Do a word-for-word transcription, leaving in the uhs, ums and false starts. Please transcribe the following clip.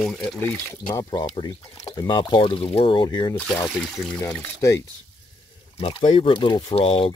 On at least my property in my part of the world here in the southeastern United States. My favorite little frog.